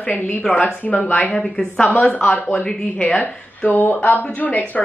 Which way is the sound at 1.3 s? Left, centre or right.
Centre.